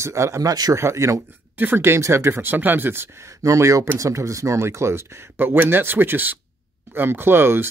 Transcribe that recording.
I'm not sure how, you know, different games have different. Sometimes it's normally open, sometimes it's normally closed. But when that switch is closed,